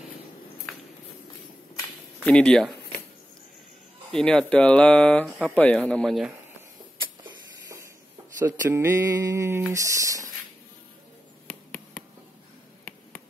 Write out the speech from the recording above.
Ini dia. Ini adalah apa ya namanya? Sejenis.